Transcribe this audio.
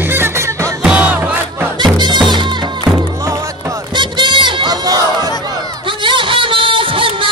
الله أكبر. الله أكبر. الله أكبر. يا حماس.